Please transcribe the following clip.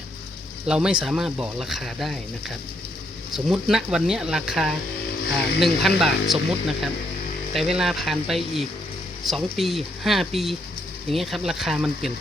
เราไม่สามารถบอกราคาได้นะครับ สมมุติณวันนี้ราคา1,000 บาทสมมุตินะครับ แต่เวลาผ่านไปอีก 2 ปี 5 ปี อย่างเงี้ยครับราคามันเปลี่ยน